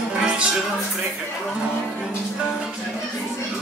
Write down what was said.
Grijă, cred că.